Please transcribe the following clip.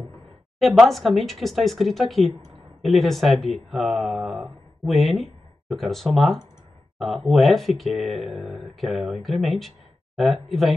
É basicamente o que está escrito aqui. Ele recebe o n, que eu quero somar, o f, que é o increment, e vai.